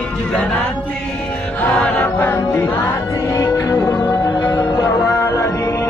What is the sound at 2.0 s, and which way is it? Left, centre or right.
A capella, left.